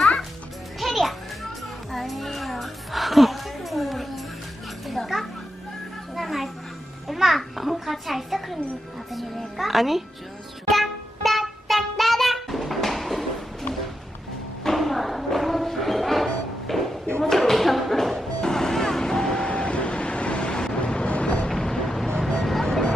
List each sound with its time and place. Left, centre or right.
0.7 s children playing: centre
1.9 s music: centre
4.8 s children playing: centre
7.1 s babbling: centre
9.6 s a child's voice: centre
10.7 s music: centre
14.7 s music: centre
16.6 s a sound: centre
18.4 s vehicle: centre
19.4 s vehicle: left
21.5 s vehicle: centre